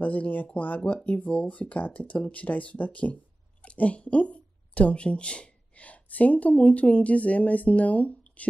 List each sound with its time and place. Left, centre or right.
0.0 s speech: left